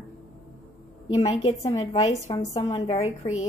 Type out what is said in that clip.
You might get some advice from someone very creative.